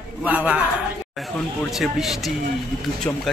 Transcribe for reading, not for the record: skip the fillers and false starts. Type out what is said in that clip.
বাবা, এখন পড়ছে বৃষ্টি, বিদ্যুৎ চমকা।